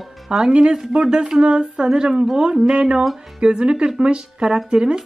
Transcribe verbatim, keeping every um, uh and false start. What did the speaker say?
Hanginiz buradasınız? Sanırım bu Neno. Gözünü kırpmış karakterimiz.